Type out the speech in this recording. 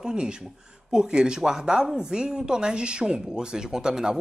Saturnismo, porque eles guardavam vinho em tonéis de chumbo, ou seja, contaminavam